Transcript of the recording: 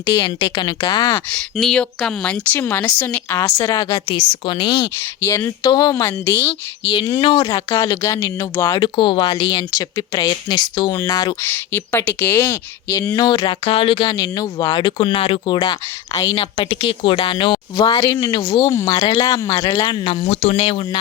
అంటే కనుక నీ యొక్క మంచి మనసుని ఆసరాగా తీసుకొని ఎంతోమంది ఎన్నో రకాలుగా నిన్ను వాడుకోవాలి అని చెప్పి ప్రయత్నిస్తూ ఉన్నారు. ఇప్పటికే ఎన్నో రకాలుగా నిన్ను వాడుకున్నారు కూడా. అయినప్పటికీ కూడాను వారిని నువ్వు మరలా మరలా నమ్ముతూనే ఉన్నావు.